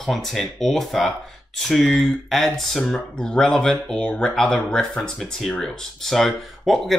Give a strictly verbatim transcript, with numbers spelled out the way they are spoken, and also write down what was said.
Content Author to add some relevant or re- other reference materials. So what we're gonna